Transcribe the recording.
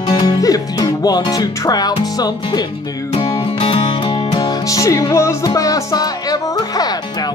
If you want to try out something new. She was the best I ever had. Now.